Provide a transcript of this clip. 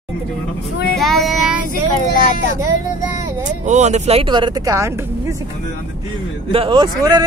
ஓ, அந்த ஃப்ளைட் வர்றதுக்கு Andrew music. அந்த தீம். ஓ, சூரரை.